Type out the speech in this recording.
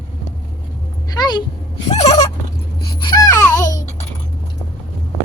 Hi. Hi.